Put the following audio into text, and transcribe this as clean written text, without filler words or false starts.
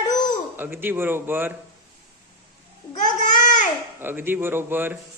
अगदी बरोबर. ग गाय. अगदी बरोबर.